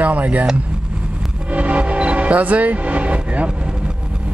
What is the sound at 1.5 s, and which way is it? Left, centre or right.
Speech, right.